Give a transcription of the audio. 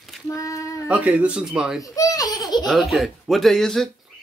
Mine. Okay, this one's mine. Okay, what day is it?